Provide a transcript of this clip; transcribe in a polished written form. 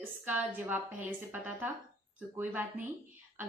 इसका जवाब पहले से पता था तो कोई बात नहीं।